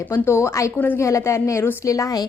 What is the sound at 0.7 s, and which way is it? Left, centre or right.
Speech, left.